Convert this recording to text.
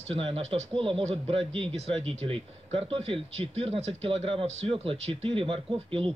На что школа может брать деньги с родителей. Картофель 14 килограммов, свекла 4, морковь и лук.